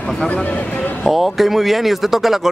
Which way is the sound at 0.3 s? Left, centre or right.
Left.